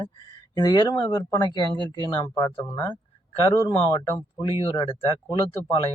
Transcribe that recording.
இந்த எருமை விற்பனைக்கு எங்கே இருக்குன்னு நாம் பார்த்தோம்னா, கரூர் மாவட்டம் புலியூர் அடுத்த குளத்துப்பாளையம்.